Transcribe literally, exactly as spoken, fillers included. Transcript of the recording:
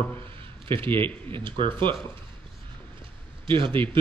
fifty-eight in square foot. You have the